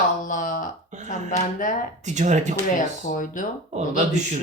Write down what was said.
Allah. Tamam, ben de Ticaret buraya yapıyoruz. koydum. Onu da düşür.